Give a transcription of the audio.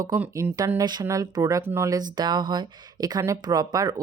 রকম international product knowledge দেওয়া হয়। এখানে প্রপার।